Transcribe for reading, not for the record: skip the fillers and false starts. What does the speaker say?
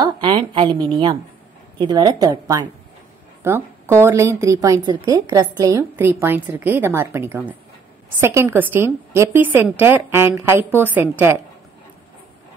And aluminium. இது வர third point. இப்போ கோர்லையும் 3 பாயிண்ட்ஸ் இருக்கு, கிரஸ்ட்லையும் 3 பாயிண்ட்ஸ் இருக்கு. இதை மார்க் பண்ணிக்கோங்க. Second question, epicentre and hypocentre.